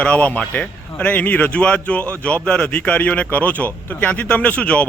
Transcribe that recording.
કરાવવા માટે અને એની રજૂઆત જો જવાબદાર અધિકારીઓને કરો છો તો ત્યાંથી તમને શું જવાબ?